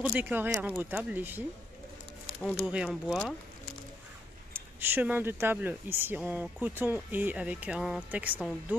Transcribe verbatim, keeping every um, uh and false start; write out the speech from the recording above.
Pour décorer, hein, vos tables, les filles, en doré, en bois. Chemin de table ici en coton et avec un texte en doré.